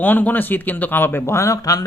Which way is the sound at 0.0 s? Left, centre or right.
Left.